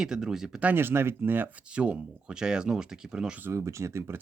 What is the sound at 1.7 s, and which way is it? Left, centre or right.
Speech, centre.